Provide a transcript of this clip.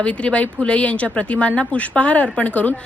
सावित्रीबाई फुले यांच्या प्रतिमांना पुष्पहार अर्पण करून.